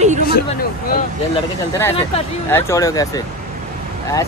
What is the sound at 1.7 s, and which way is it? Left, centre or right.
Speech, centre.